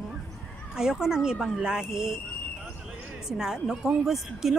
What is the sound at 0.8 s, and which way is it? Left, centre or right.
A woman's voice, centre.